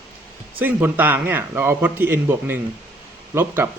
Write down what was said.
ซึ่งผลต่างเนี่ยเราเอาพจน์ที่ n บวก1ลบกับ